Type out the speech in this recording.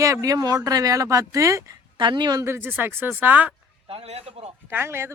அப்படியே மோட்டரை வேலை பார்த்து தண்ணி வந்துருச்சு சக்ஸஸாக. டேங்கில் ஏற்ற போகிறோம். டேங்கில் ஏற்ற.